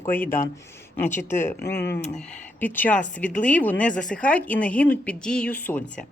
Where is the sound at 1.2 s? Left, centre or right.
Centre.